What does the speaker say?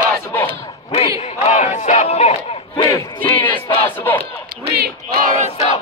Possible. We are unstoppable. 15 is possible. We are unstoppable.